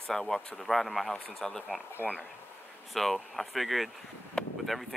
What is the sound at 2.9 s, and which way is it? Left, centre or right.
Speech, centre.